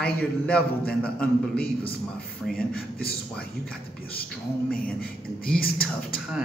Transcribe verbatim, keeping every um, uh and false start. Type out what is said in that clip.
Higher level than the unbelievers, my friend. This is why you got to be a strong man in these tough times.